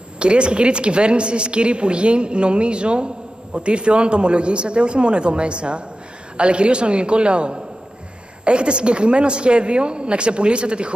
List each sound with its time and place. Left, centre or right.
0.2 s a woman's voice: right